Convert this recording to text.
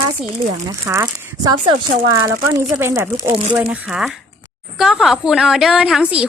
สีเหลืองนะคะ soft serve ชวา แล้วก็นี้จะเป็นแบบลูกอมด้วยนะคะ ก็ขอบคุณออเดอร์ทั้ง 4